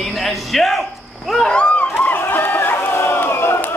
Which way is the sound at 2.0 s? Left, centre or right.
Left.